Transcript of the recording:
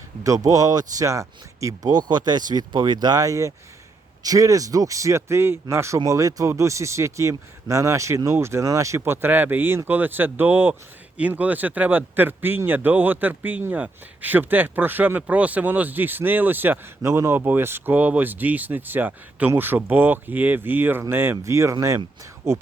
До Бога Отця. І Бог Отець відповідає через Дух Святий нашу молитву в Дусі Святім на наші нужди, на наші потреби. Інколи це треба терпіння, довго терпіння, щоб те, про що ми просимо, воно здійснилося, але воно обов'язково здійсниться, тому що Бог є вірним, вірним. У